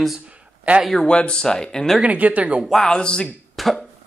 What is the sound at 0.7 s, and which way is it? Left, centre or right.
Speech, right.